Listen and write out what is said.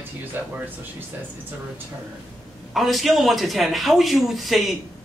To use that word, so she says it's a return. On a scale of 1 to 10, how would you say